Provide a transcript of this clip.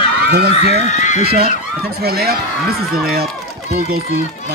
No one's there. First shot, attempts for a layup, misses the layup. Ball goes to